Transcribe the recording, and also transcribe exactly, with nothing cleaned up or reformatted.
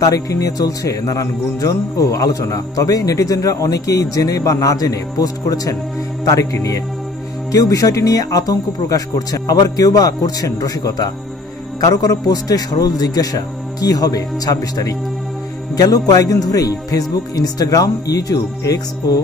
তারিখটি নিয়ে চলছে নানান গুঞ্জন ও আলোচনা। তবে নেটিজেনরা অনেকেই জেনে বা না জেনে পোস্ট করেছেন তারিখটি নিয়ে। কেউ বিষয়টি নিয়ে আতঙ্ক প্রকাশ করছেন, আবার কেউ বা করছেন রসিকতা। কারো কারো পোস্টে সরল জিজ্ঞাসা, কি হবে ছাব্বিশ তারিখ? গেল কয়েকদিন ধরেই Facebook, Instagram, YouTube, x ও।